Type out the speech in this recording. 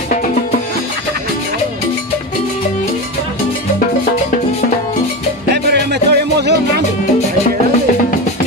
Pero ya me estoy emocionando.